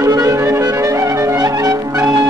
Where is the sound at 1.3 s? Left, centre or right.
Right.